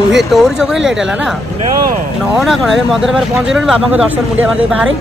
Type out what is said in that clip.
ତୋରି ଯୋଗୁଁ ଲେଟ୍ ହେଲା ନା? ନ ନା କଣ, ଏବେ ମନ୍ଦିର ପାଖରେ ପହଞ୍ଚିଗଲୁଣି, ବାବାଙ୍କ ଦର୍ଶନ ମୁଣ୍ଡିଆ ମାରିଦେଇ ବାହାରେ।